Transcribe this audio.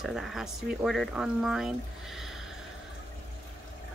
So that has to be ordered online.